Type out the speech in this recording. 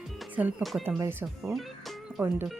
ಸ್ವಲ್ಪ ಕೊತ್ತಂಬರಿ ಸೊಪ್ಪು, ಒಂದು.